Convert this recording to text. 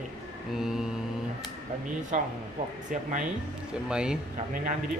อืม มันมีช่องพวกเสียบไม้ ใช่ไหม ครับในงานวิดี